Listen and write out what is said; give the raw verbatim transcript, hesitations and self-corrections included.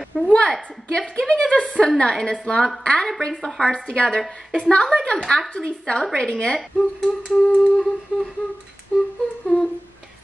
What? Gift giving is a sunnah in Islam and it brings the hearts together. It's not like I'm actually celebrating it.